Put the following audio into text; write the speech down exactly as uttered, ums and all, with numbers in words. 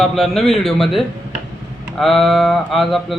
आपल्या नवीन व्हिडिओमध्ये. आज आपल्याला.